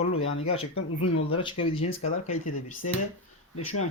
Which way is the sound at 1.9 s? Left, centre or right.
Left.